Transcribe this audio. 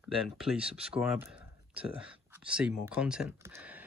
Then please subscribe to see more content.